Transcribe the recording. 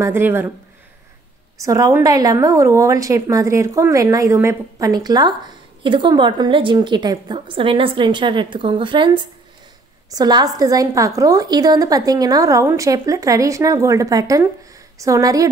மாதிரி வரும். ஸோ ரவுண்டாக இல்லாமல் ஒரு ஓவல் ஷேப் மாதிரி இருக்கும். வேணால் இதுவுமே புக் பண்ணிக்கலாம். இதுக்கும் பாட்டமில் ஜிம்கி டைப் தான். ஸோ வேணால் ஸ்க்ரீன்ஷாட் எடுத்துக்கோங்க friends. So last design பார்க்குறோம். இது வந்து பார்த்தீங்கன்னா ரவுண்ட் ஷேப்பில் traditional gold pattern. So நிறைய